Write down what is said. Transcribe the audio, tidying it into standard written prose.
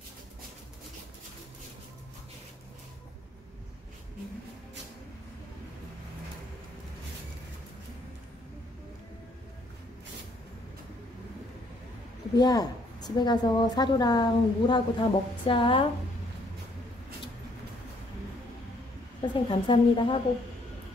두부야, 집에 가서 사료랑 물하고 다 먹자. 선생님 감사합니다 하고.